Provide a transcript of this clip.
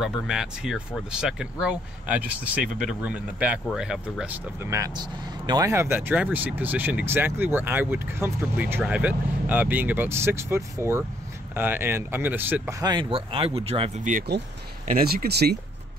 Rubber mats here for the second row, just to save a bit of room in the back where I have the rest of the mats. Now I have that driver's seat positioned exactly where I would comfortably drive it, being about 6'4", and I'm going to sit behind where I would drive the vehicle. And as you can see,